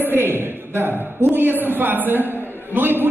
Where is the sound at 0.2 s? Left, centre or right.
Right.